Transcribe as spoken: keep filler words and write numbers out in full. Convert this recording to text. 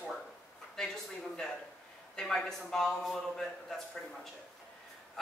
They just leave them dead. They might disembowel them a little bit, but that's pretty much it.